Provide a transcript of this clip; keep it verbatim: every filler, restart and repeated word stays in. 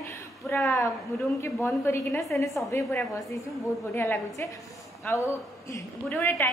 ପୁରା ରୁମ୍କେ ବନ୍ଦ କରିକିନା ସେନେ ସଭେ ପୁରା ବସିଛୁ, ବହୁତ ବଢ଼ିଆ ଲାଗୁଛେ। ଆଉ ଗୋଟେ ଗୋଟେ ଟାଇମ୍।